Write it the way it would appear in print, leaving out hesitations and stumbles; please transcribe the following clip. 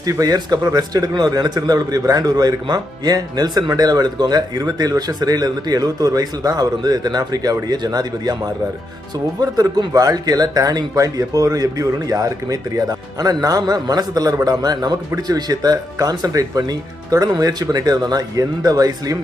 65 இயர்ஸ்க்கு அப்புறம் ரெஸ்ட் எடுக்கணும்னு அவர் நினைச்சிருந்தா அவ்வளவு பெரிய பிராண்ட் உருவாயிருக்குமா? ஏன் நெல்சன் மண்டேலாவை எடுத்துக்கோங்க, 27 வருஷம் சிறையில இருந்துட்டு 71 வயசுல தான் அவர் வந்து தென்னாப்பிரிக்காவுடைய ஜனாதிபதியா மாறுறாரு. ஸோ ஒவ்வொருத்தருக்கும் வாழ்க்கையில டேர்னிங் பாயிண்ட் எப்போ வரும் எப்படி வரும்னு யாருக்குமே தெரியாதா. ஆனா நாம மனசு தளர்படாம நமக்கு பிடிச்ச விஷயத்த கான்சென்ட்ரேட் பண்ணி தொடர்ந்து முயற்சி பண்ணிட்டே இருந்தோம்னா எந்த வயசுலயும்.